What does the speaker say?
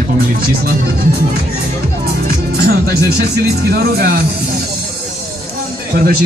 Pomýliť čísla. Takže všetci lístky do rúk a prvé číslo.